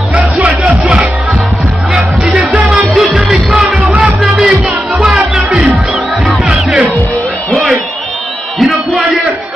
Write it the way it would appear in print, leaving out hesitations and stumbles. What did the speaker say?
That's right, that's right. Sijasema mshushe mikono, wapi na mimi, wapi na mimi? Ikate. Oi. Inakuwaje?